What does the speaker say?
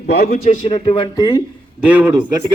బాగు చేసినటువంటి దేవుడు. గట్టిగా.